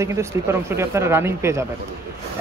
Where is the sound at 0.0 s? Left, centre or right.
Centre.